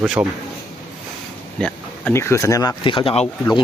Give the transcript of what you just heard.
ผู้ชม เนี่ย อันนี้คือสัญลักษณ์ที่เขาจะเอาลง